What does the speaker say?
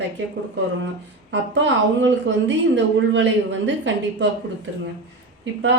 தைக்க கொடுக்க வருவாங்க. அப்போ அவங்களுக்கு வந்து இந்த உள்வளைவு வந்து கண்டிப்பாக கொடுத்துருங்க. இப்போ.